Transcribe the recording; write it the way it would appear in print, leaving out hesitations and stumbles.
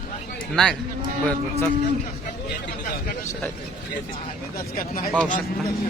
नाही का? बरं बरं, चल, पाहू शकता.